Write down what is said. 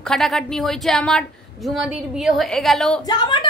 খাটাখাটনি হয়েছে আমার, ঝুমাদির বিয়ে হয়ে গেল। জামাটা।